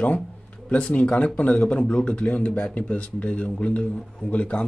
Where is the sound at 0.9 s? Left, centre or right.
Left.